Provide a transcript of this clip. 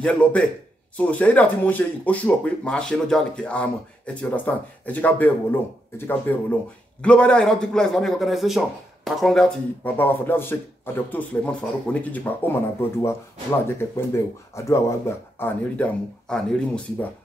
Ìyẹn lọ bẹ́ẹ̀. So ṣẹ̀yídà tí mo ń ṣe yìí, ó ṣùwọ̀ pé màá ṣe lọ́jà nìkẹ́ àmọ́ ẹ ti understand. Ẹ jẹ́ ká bẹ̀rù Ọlọ́run, ẹ jẹ́ ká bẹ̀rù Ọlọ́run. Global Dahiratu Dhikrlahi Islamic Organization akọ́ngá ti bàbá wa Fọdúnláṣọ Sheikh Dr. Suleiman Farouk Oníkíjìpá ó mọ̀nà àbúrọ̀dù wa. Ọlọ́run àjẹkẹ́ pẹ́ńbẹ́ o. Àdúrà wa gbà, àní rí dààmú, àní rí mùsíbà.